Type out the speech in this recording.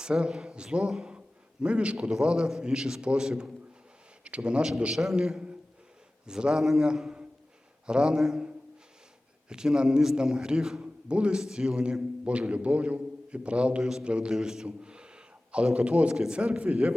Це зло ми відшкодували в інший спосіб, щоб наші душевні зранення, рани, які наніс нам гріх, були зцілені Божою любов'ю і правдою, справедливістю. Але в католицькій церкві є.